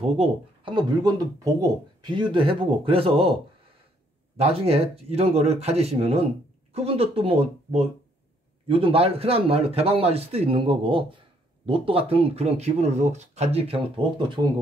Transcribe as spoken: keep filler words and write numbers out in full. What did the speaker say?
보고 한번 물건도 보고 비교도 해보고, 그래서 나중에 이런 거를 가지시면은 그분도 또 뭐, 뭐 요즘 말, 흔한 말로 대박 맞을 수도 있는 거고, 로또 같은 그런 기분으로 간직하면 더욱더 좋은 거고.